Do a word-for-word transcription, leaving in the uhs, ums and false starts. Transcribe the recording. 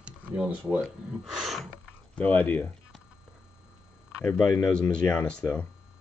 Giannis what? No idea. Everybody knows him as Giannis, though.